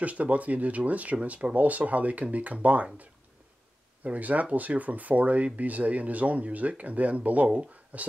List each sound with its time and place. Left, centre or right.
0.0 s speech: right